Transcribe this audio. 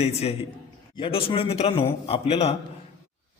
द्यायचे आहे. या डोसमुळे मित्रांनो, आपल्याला